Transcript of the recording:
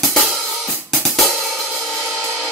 (no speech)